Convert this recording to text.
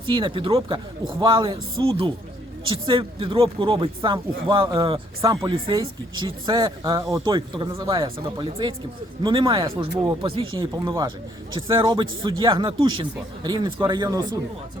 Підробка ухвали суду. Чи це підробку робить сам поліцейський, чи це той, хто називає себе поліцейським, ну не має службового посвідчення і повноважень. Чи це робить суддя Гнатущенко Рівненського районного суду?